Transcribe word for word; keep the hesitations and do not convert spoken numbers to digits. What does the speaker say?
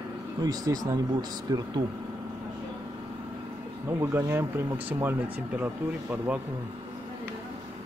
Ну, естественно, они будут в спирту. Но выгоняем при максимальной температуре под вакуумом.